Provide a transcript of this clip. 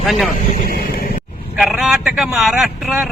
ಧನ್ಯವಾದ. Karnataka Maharashtra.